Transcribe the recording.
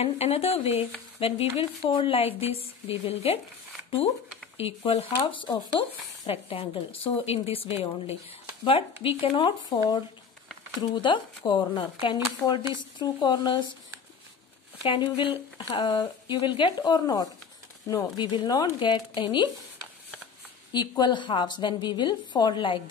And another way, when we will fold like this, we will get two equal halves of a rectangle. So in this way only. But we cannot fold through the corner. Can you fold this through corners? Can you will get or not? No, we will not get any equal halves when we will fold like